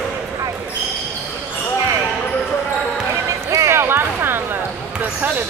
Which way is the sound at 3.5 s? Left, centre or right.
Right.